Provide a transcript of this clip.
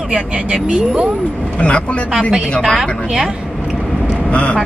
Lihatnya aja bingung. Kenapa lihat Tape hitam ya. Nah.